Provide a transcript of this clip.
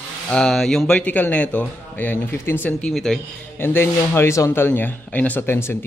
Yung vertical nito, ayan, yung 15 cm, and then yung horizontal niya ay nasa 10 cm.